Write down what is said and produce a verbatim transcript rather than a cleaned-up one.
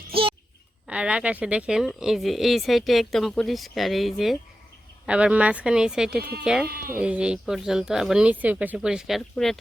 আর আকাশে দেখেন এই যে এই সাইডে একদম পরিষ্কার, এই যে আবার মাঝখানে এই সাইডে থেকে এই যে এই পর্যন্ত, আবার নিচে ওই পাশে পরিষ্কার পুরোটা।